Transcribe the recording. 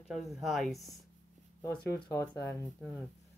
Heiss. Those two and.